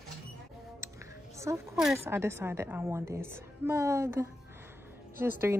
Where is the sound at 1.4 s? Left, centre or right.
Centre.